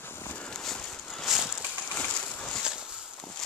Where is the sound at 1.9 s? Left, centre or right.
Centre.